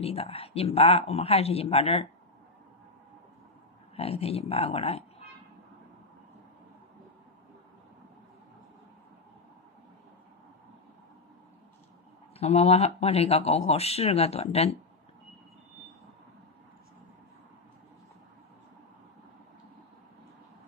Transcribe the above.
里的引拔，我们还是引拔这儿，还给它引拔过来。我们往这个钩口4个短针。